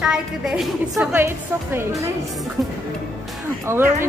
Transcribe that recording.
Shy today. It's okay, it's okay. Please. Oh, we're in